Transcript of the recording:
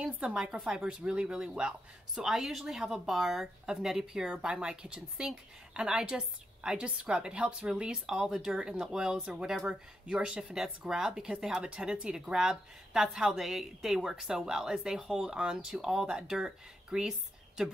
The microfibers really, really well. So I usually have a bar of NetiPure by my kitchen sink, and I just scrub. It helps release all the dirt and the oils or whatever your chiffonettes grab, because they have a tendency to grab. That's how they work so well, is they hold on to all that dirt, grease, debris.